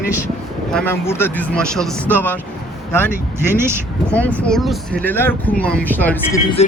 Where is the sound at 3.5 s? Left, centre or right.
Centre.